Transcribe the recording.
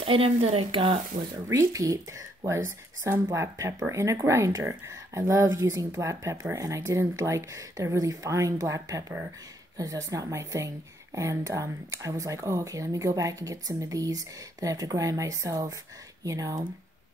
The item that I got was a repeat, was some black pepper in a grinder. I love using black pepper, and I didn't like the really fine black pepper because that's not my thing. And I was like, oh, okay, let me go back and get some of these that I have to grind myself, you know.